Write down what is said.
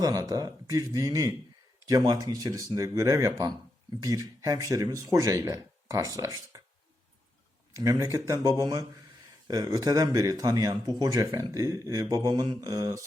Adana'da bir dini cemaatin içerisinde görev yapan bir hemşerimiz hoca ile karşılaştık. Memleketten babamı öteden beri tanıyan bu hoca efendi babamın